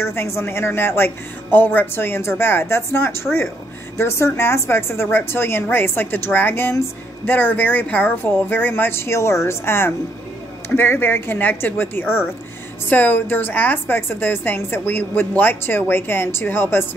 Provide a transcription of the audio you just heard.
Things on the internet like all reptilians are bad. That's not true. There are certain aspects of the reptilian race, like the dragons, that are very powerful, very much healers, very, very connected with the earth. So there's aspects of those things that we would like to awaken to help us.